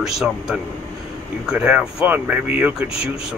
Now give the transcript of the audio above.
Or something. You could have fun. Maybe you could shoot some.